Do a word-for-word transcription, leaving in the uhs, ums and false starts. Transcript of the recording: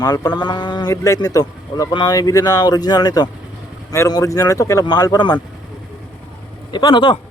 Mahal pa naman ang headlight nito. Wala pa na ibili na original nito. Mayroong original nito, kaya mahal pa naman. Eh paano to?